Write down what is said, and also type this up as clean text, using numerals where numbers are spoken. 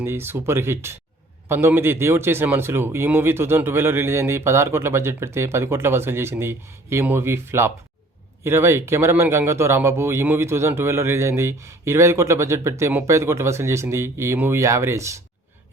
Super hit. 19 దేవుడు చేసిన మనుషులు. ఈ మూవీ 2012లో రిలీజ్ అయింది. 16 కోట్ల బడ్జెట్ పెడితే 10 కోట్ల వసూలు చేసింది. ఈ movie flop. 20 cameraman గంగతో రాంబాబు. ఈ మూవీ 2012లో రిలీజ్ అయింది. 25 కోట్ల బడ్జెట్ పెడితే 35 కోట్ల వసూలు చేసింది. ఈ మూవీ యావరేజ్.